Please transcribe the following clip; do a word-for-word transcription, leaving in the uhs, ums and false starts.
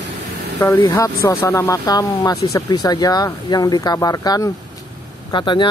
Terlihat suasana makam masih sepi saja, yang dikabarkan katanya.